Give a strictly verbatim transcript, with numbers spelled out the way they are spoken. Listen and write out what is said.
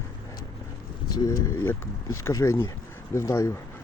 Це як скажені, не знаю.